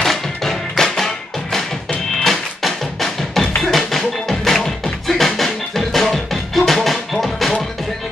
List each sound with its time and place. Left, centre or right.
0.0 s music: centre